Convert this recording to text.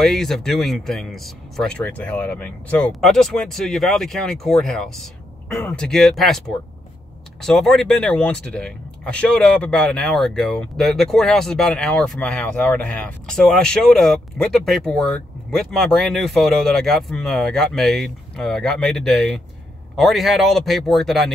Ways of doing things frustrates the hell out of me. So I just went to Uvalde County Courthouse to get passport. So I've already been there once today. I showed up about an hour ago. The courthouse is about an hour from my house, hour and a half. So I showed up with the paperwork, with my brand new photo that I got made today. I already had all the paperwork that I